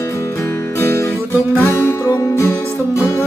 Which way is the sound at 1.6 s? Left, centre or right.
Left.